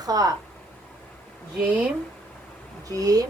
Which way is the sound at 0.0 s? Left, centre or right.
Right.